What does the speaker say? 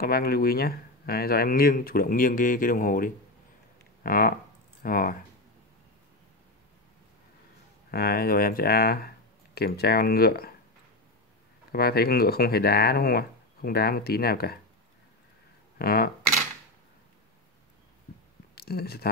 Các bác lưu ý nhé. Đấy, rồi em nghiêng, chủ động nghiêng cái đồng hồ đi. Đó, rồi. Đấy, rồi em sẽ kiểm tra con ngựa. Các bác thấy con ngựa không hề đá đúng không ạ? Không đá một tí nào cả. Đó.